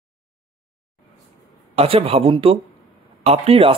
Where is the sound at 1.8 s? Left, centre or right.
Right.